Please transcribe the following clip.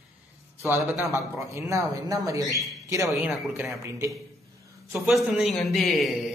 So அதை பற்றி நான் பார்க்க போகிறோம், என்ன என்ன மாதிரியான கீரை வகையை நான் கொடுக்குறேன் அப்படின்ட்டு. ஸோ ஃபர்ஸ்ட் வந்து நீங்கள் வந்து